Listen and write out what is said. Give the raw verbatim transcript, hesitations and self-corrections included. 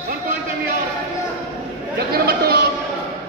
One point M R. Jersey number two out.